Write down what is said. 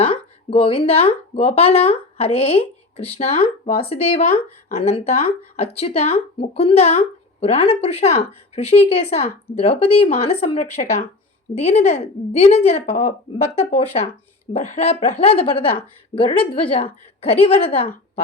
గోవింద గోపాల హరే కృష్ణ వాసుదేవ అనంత అచ్యుత ముకుంద పురాణ పురుష హృషీకేశ ద్రౌపదీ మాన సంరక్షక దీనజన భక్త పోష ప్రహ్లాద వరద గరుడధ్వజ కరివరద.